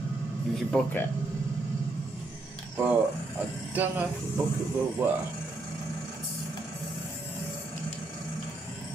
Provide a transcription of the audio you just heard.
Use your bucket. But I don't know if a bucket will work.